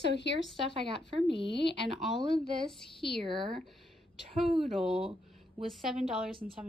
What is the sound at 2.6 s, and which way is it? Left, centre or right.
A woman's voice, centre.